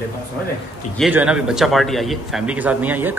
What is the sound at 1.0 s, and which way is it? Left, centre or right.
A man's voice, centre.